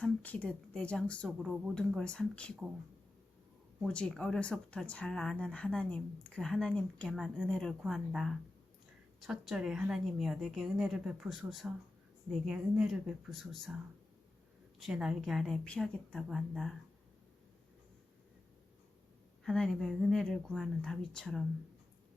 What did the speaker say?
삼키듯 내장 속으로 모든 걸 삼키고 오직 어려서부터 잘 아는 하나님, 그 하나님께만 은혜를 구한다. 첫 절에 하나님이여 내게 은혜를 베푸소서, 내게 은혜를 베푸소서. 주의 날개 아래 피하겠다고 한다. 하나님의 은혜를 구하는 다윗처럼.